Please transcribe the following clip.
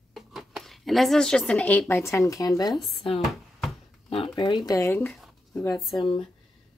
And this is just an 8 by 10 canvas, so not very big. We've got some